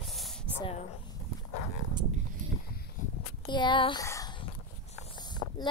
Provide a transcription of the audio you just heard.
So, yeah.